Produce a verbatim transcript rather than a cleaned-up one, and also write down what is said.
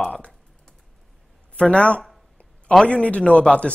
For now, all you need to know about this